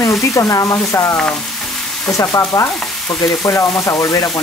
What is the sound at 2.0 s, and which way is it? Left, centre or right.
Stir, left.